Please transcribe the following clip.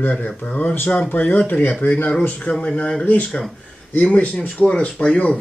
Рэпа. Он сам поет рэп и на русском, и на английском, и мы с ним скоро споем.